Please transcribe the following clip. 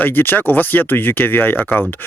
ID check, у вас є той UKVI аккаунт.